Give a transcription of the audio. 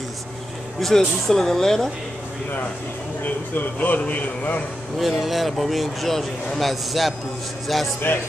We still in Atlanta? Nah, we still in Georgia. We in Atlanta. We in Atlanta, but we in Georgia. I'm at Zappy's. Zaxby's.